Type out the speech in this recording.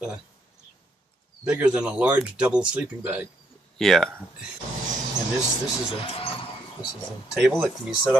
bigger than a large double sleeping bag. Yeah. And this is a table that can be set